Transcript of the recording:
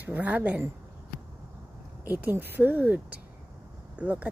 Robin eating food. Look at.